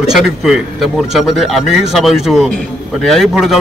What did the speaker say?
मोर्चा निघतोय, त्या मोर्चामध्ये आम्हीही समाविष्ट होऊ, पण याही पुढे जाऊन.